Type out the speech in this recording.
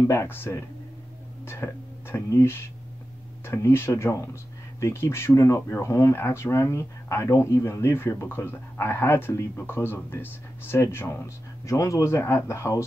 Back, said Tanisha Jones. They keep shooting up your home, asked Rami. I don't even live here because I had to leave because of this, said Jones. Jones wasn't at the house.